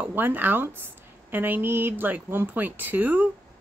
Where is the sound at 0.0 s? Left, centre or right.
Right.